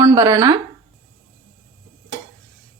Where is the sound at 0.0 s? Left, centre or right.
Centre.